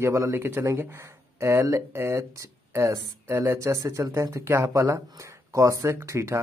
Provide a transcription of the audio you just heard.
ये वाला लेके चलेंगे LHS से चलते हैं। तो क्या है पहला कॉसेक थीटा।